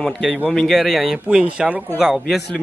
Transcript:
Mat ke ibo mingge re yang puin shan ro kuga obviously.